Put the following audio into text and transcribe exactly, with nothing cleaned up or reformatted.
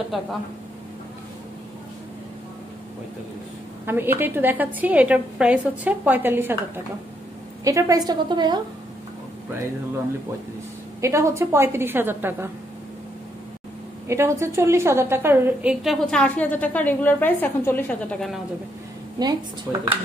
টাকা। পঁয়তাল্লিশ। আমি এটা একটু দেখাচ্ছি, এটার প্রাইস হচ্ছে পঁয়তাল্লিশ হাজার টাকা। এটার প্রাইসটা কত ভাইয়া? প্রাইস হলো অনলি পঁয়ত্রিশ। এটা হচ্ছে পঁয়ত্রিশ হাজার টাকা। এটা হচ্ছে চল্লিশ হাজার টাকা। এটা হচ্ছে আশি হাজার টাকা রেগুলার প্রাইস, এখন চল্লিশ হাজার টাকা নেওয়া যাবে। নেক্সট। পঁয়তাল্লিশ।